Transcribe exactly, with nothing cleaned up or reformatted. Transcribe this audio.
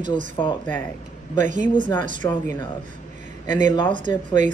Angels fought back, but he was not strong enough, and they lost their place.